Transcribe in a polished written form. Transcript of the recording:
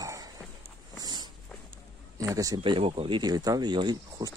Ya que siempre llevo colirio y tal, y hoy justo.